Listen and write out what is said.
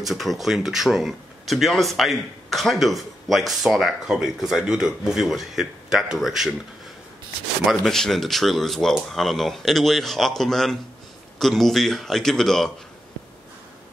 To proclaim the throne. To be honest, I kind of like saw that coming because I knew the movie would hit that direction. It might have mentioned it in the trailer as well. I don't know. Anyway, Aquaman, good movie. I give it a